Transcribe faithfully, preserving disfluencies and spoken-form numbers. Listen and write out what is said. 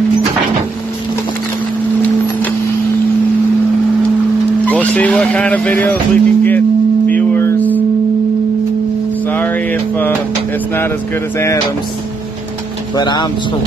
We'll see what kind of videos we can get, viewers. Sorry if uh, it's not as good as Adam's. But I'm